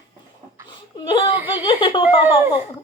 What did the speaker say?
Hindi mo pigil mo ako.